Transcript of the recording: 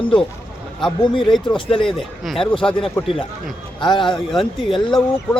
ಒಂದು ಆ ಭೂಮಿ ರೈತರ ವಶದಲ್ಲೇ ಇದೆ, ಯಾರಿಗೂ ಸ್ವಾಧೀನ ಕೊಟ್ಟಿಲ್ಲ. ಅಂತಿ ಎಲ್ಲವೂ ಕೂಡ.